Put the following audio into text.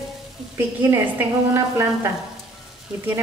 Piquines, tengo una planta y tiene